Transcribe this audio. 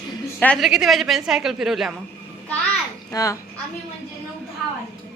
रात्री किती वाजेपर्यंत सायकल फिरवल्या मग? काल? हा. आम्ही म्हणजे 9-10 वाजले.